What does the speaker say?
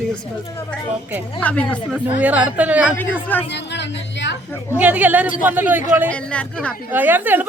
Okay, new year, അടുത്ത new year. എനിക്ക് എല്ലാവരും വന്നിട്ട് നോക്കിക്കോളി. എല്ലാവർക്കും ഹാപ്പി. ഞാൻ എളുപ്പം.